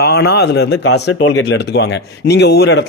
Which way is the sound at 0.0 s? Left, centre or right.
Left.